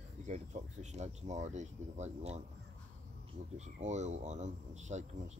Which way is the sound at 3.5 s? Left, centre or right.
Right.